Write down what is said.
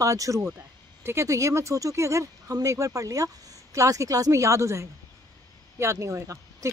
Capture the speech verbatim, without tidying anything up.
बाद शुरू होता है, ठीक है। तो ये मत सोचो कि अगर हमने एक बार पढ़ लिया क्लास की क्लास में याद हो जाएगा, याद नहीं होएगा, ठीक।